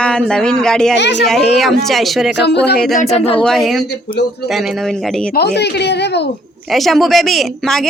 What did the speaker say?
नवीन गाडी आलेली आहे. आमच्या ऐश्वर्या काकू आहे, त्यांचा भाऊ आहे, त्याने नवीन गाडी घेतली. भाऊ, तू इकडे ये रे भाऊ. ए शंभू बेबी, मागे.